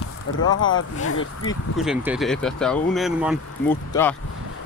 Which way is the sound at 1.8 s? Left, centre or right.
Centre.